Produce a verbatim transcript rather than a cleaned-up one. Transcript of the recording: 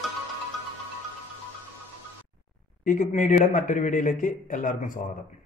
ഈ കുക്ക് മീഡിയയുടെ മറ്റൊരു വീഡിയോയിലേക്ക് എല്ലാവർക്കും സ്വാഗതം.